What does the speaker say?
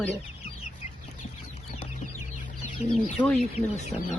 І нічого їх не останавливає.